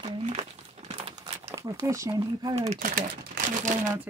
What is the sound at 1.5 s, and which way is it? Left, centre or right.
Speech, centre.